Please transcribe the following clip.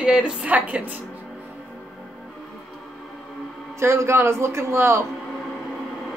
A to second. Jerry Logano's looking low.